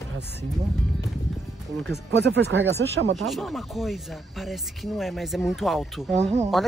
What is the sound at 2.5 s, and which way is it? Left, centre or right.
Speech, right.